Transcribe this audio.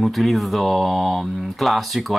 Un utilizzo classico.